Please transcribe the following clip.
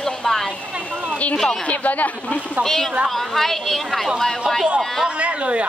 โรงพยาบาล อิงสองคลิปแล้วเนี่ย อิงขอให้อิงหายไวๆ เขากลัวออกกล้องแน่เลยอ่ะ.